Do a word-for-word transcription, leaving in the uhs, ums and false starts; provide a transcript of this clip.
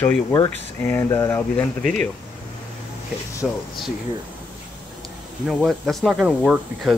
Show you it works, and uh, that'll be the end of the video. Okay, so let's see here. You know what? That's not gonna work because